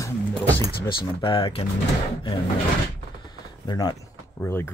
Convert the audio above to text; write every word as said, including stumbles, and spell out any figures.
Middle seat's missing the back, and, and uh, they're not really